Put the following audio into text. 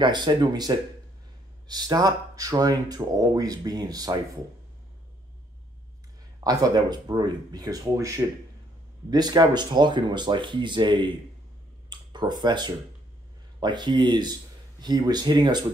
Guy said to him, he said, stop trying to always be insightful. I thought that was brilliant because holy shit, this guy was talking to us like he's a professor. Like he was hitting us with